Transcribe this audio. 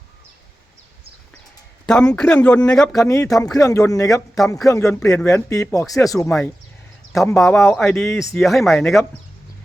ทำเครื่องยนต์นะครับคันนี้ทำเครื่องยนต์นะครับทำเครื่องยนต์เปลี่ยนแหวนตีปอกเสื้อสูบใหม่ ทำบ่าวาล์วไอดีเสียให้ใหม่นะครับ